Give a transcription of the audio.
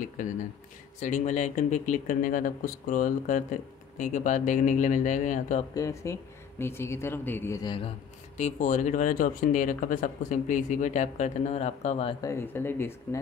Click कर देना है। सेटिंग वाले आइकन पे क्लिक करने के बाद आपको स्क्रॉल करने के बाद देखने के लिए मिल जाएगा, यहाँ तो आपके ऐसे नीचे की तरफ दे दिया जाएगा। तो ये फॉरगेट वाला जो ऑप्शन दे रखा है बस आपको सिंपली इसी पे टैप कर देना और आपका wifi easily disconnect.